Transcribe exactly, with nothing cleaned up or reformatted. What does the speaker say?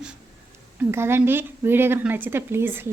కదండి. వీడియో కనుక నచ్చితే ప్లీజ్.